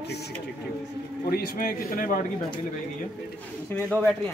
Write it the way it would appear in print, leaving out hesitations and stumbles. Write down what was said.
ठीक ठीक ठीक ठीक। और इसमें कितने वाट की बैटरी लगाई गई है? इसमें दो बैटरी।